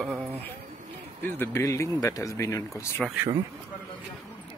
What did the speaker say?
This is the building that has been in construction.